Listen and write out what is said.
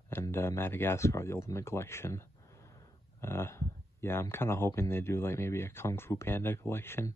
And Madagascar, the Ultimate Collection. Yeah, I'm kind of hoping they do like maybe a Kung Fu Panda collection.